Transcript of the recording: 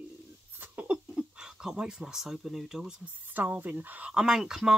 Can't wait for my soba noodles. I'm starving. I'm Ank.